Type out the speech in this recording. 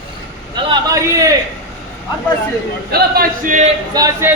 चला, बारी आहे. चला, 500, 600.